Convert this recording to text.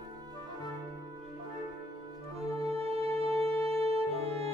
(no speech)